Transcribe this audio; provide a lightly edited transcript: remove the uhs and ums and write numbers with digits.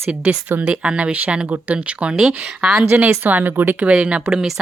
సిద్ధిస్తుంది అన్న విషయాన్ని గుర్తుంచుకోండి. ఆంజనేయ స్వామి గుడికి వెళ్ళినప్పుడు మీ